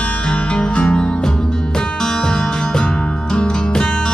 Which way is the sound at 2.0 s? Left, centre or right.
Centre.